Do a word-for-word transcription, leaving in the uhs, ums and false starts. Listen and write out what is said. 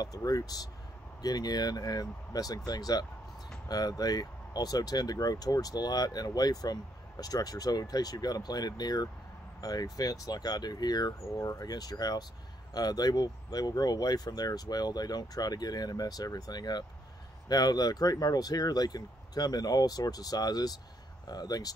The roots getting in and messing things up. Uh, they also tend to grow towards the light and away from a structure. So in case you've got them planted near a fence like I do here or against your house, uh, they will they will grow away from there as well. They don't try to get in and mess everything up. Now the crepe myrtles here, they can come in all sorts of sizes. Uh, they can